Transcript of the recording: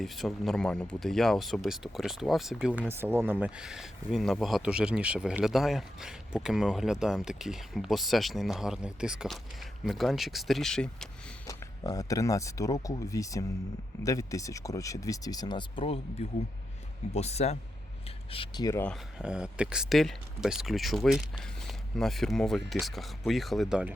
І все нормально буде. Я особисто користувався білими салонами, він набагато жирніше виглядає. Поки ми оглядаємо такий босешний на гарних дисках меганчик старіший. 13 року, 8, 9 тисяч, коротше, 218 пробігу, босе, шкіра, текстиль, безключовий на фірмових дисках. Поїхали далі.